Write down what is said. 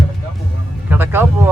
കിടക്കാൻ പോവാ.